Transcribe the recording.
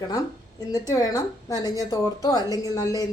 എന്നിട്ട് വേണം നനഞ്ഞ തോർത്തോ അല്ലെങ്കിൽ നല്ല.